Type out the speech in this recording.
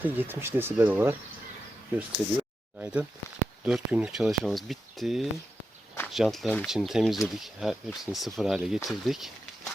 70 desibel olarak gösteriyor. Günaydın. 4 günlük çalışmamız bitti. Jantların içini temizledik. Hepsini sıfır hale getirdik.